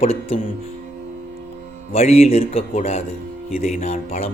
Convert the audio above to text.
படுத்தும் வழியில் இருக்கக்கூடாது. இதை நான் பல